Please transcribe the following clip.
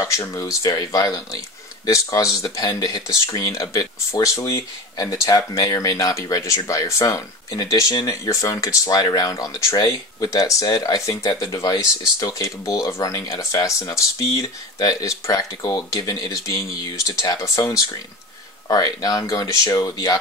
Structure moves very violently. This causes the pen to hit the screen a bit forcefully, and the tap may or may not be registered by your phone. In addition, your phone could slide around on the tray. With that said, I think that the device is still capable of running at a fast enough speed that is practical given it is being used to tap a phone screen. Alright, now I'm going to show the